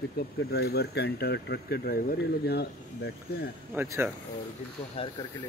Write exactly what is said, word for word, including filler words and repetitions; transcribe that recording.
Pickup के driver, canter, truck के driver, ये लोग यहाँ बैठते हैं। अच्छा। और जिनको हायर करके ले।